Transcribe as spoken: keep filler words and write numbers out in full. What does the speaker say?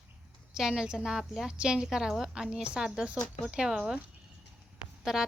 चॅनलचं नाव आपल्या चेंज करावं आणि साधं सोपं ठेवावं. तर.